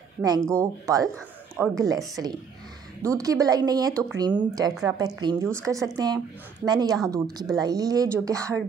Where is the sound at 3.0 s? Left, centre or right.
Centre.